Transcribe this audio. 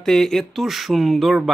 এত সুন্দর।